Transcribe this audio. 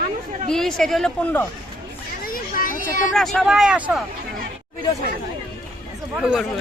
20, এটা হলো 15। আচ্ছা, তোমরা সবাই আসো।